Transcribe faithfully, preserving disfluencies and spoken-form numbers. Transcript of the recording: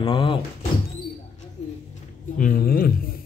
มาก อืม